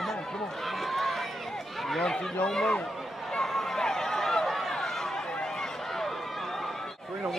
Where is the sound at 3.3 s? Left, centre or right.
Centre.